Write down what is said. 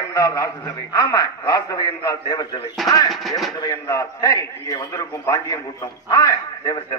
என்றால் ராசசபை. ஆமா. ராசபை என்றால் தேவர் சபை. தேவர் சபை என்றால் சரி. இங்கே வந்திருக்கும் பாண்டியன் கூட்டம். தேவர் சபை.